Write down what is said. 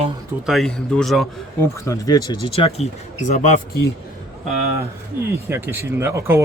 Tutaj dużo upchnąć. Wiecie, dzieciaki, zabawki i jakieś inne około.